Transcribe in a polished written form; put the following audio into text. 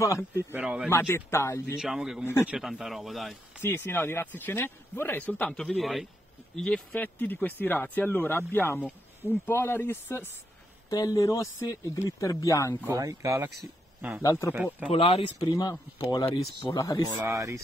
Avanti. Però, vabbè, ma dettagli. Diciamo che comunque c'è tanta roba, dai. Sì, no, di razzi ce n'è. Vorrei soltanto vedere gli effetti di questi razzi. Allora, abbiamo un Polaris, stelle rosse e glitter bianco. Vai, Galaxy. Ah, l'altro Polaris prima. Polaris. Polaris.